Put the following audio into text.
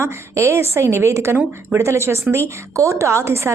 ASI నివేదికను విడుదల చేసింది. కోర్టు ఆదేశాల.